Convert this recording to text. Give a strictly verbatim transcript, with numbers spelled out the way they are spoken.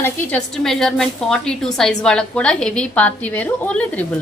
మనకి chest measurement forty two size వాళ్ళకి కూడా heavy party wear only triple.